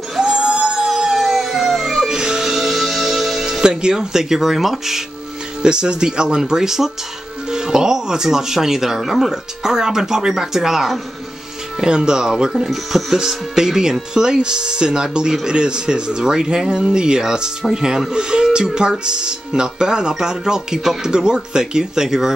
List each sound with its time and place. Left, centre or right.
0.2 s howl: centre
5.6 s speech: centre
11.8 s speech: centre